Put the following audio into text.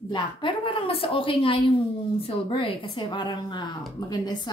Black. Pero parang mas okay nga yung silver eh. Kasi parang maganda sa